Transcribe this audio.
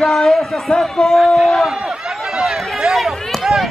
Ese seco.